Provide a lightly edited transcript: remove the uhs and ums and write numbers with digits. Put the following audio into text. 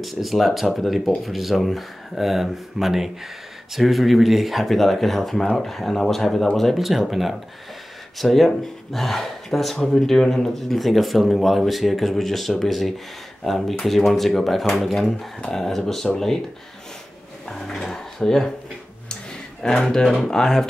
It's a laptop that he bought for his own money. So he was really, really happy that I could help him out, and I was happy that I was able to help him out. So yeah, that's what we've been doing, and I didn't think of filming while he was here because we were just so busy, because he wanted to go back home again as it was so late. So yeah, and I have